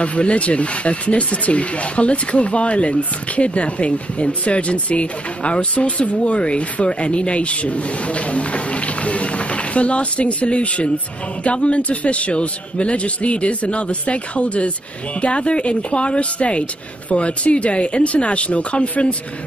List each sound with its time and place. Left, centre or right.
0.0 s speech: left